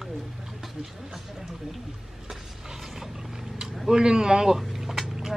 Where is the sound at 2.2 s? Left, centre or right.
Centre.